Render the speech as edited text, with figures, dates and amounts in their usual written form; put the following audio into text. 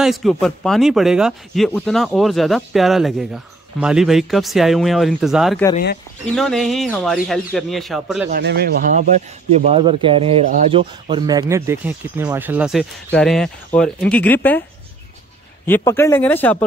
इसके ऊपर पानी पड़ेगा ये उतना और ज़्यादा प्यारा लगेगा। माली भाई कब से आए हुए हैं और इंतज़ार कर रहे हैं, इन्होंने ही हमारी हेल्प करनी है शापर लगाने में। वहाँ पर ये बार बार कह रहे हैं आ जाओ। और मैग्नेट देखें कितने माशाल्लाह से प्यारे हैं और इनकी ग्रिप है, ये पकड़ लेंगे ना शापर।